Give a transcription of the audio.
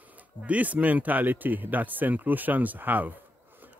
This mentality that St. Lucians have.